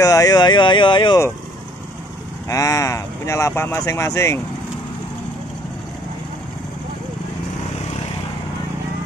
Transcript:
Ayo, ayo, ayo, ayo. Nah, punya lapak masing-masing.